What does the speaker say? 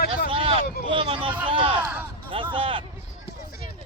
Назад! Вова, назад! Назад!